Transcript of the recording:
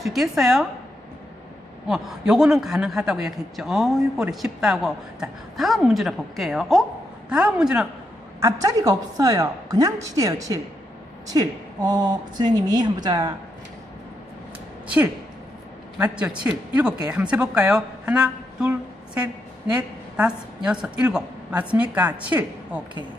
수 있겠어요? 요거는 가능하다고 이야기했죠. 어이구, 그래, 쉽다고. 자, 다음 문제를 볼게요. 다음 문제는 앞자리가 없어요. 그냥 7이에요. 7. 7. 선생님이 한번 보자. 7. 맞죠? 7. 7개. 한번 세볼까요? 하나, 둘, 셋, 넷, 다섯, 여섯, 일곱. 맞습니까? 7. 오케이.